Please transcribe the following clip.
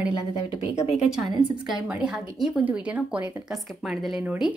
ಮಾಡಿಲ್ಲ ಅಂದರೆ ದಯವಿಟ್ಟು ಬೇಗ ಬೇಗ ಚಾನಲ್ ಸಬ್ಸ್ಕ್ರೈಬ್ ಮಾಡಿ. ಹಾಗೆ ಈ ಒಂದು ವಿಡಿಯೋನ ಕೊನೆ ತನಕ ಸ್ಕಿಪ್ ಮಾಡ್ದಲೇ ನೋಡಿ.